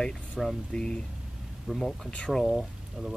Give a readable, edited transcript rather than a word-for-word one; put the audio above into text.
From the remote control.